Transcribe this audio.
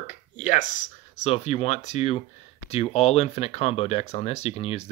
Yes! So if you want to do all infinite combo decks on this, you can use